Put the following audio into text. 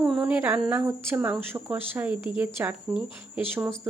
উনুনে রান্না হচ্ছে মাংস কষা, এদিকে চাটনি, এ সমস্ত।